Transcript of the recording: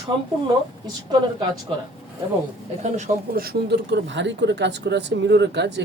সম্পূর্ণ স্টোনের কাজ করা এবং এখানে সম্পূর্ণ সুন্দর করে ভারী করে কাজ করা আছে, মিররের কাজ।